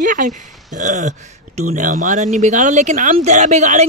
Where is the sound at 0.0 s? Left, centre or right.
Right.